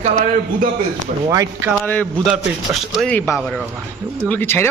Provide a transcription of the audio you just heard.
কালারের বুদাপেস্ট ভাই। হোয়াইট কালারের বুদাপেস্ট। ওই বাবারে বাবা, এগুলো কি ছাইরা?